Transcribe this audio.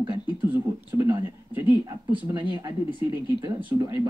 Itu zuhud sebenarnya. Jadi apa sebenarnya yang ada di sekeliling kita, sudut ibadah.